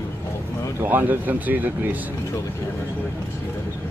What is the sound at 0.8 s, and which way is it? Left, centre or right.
Speech, right.